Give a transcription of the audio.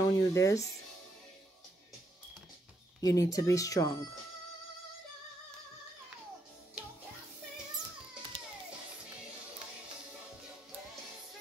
You this, you need to be strong.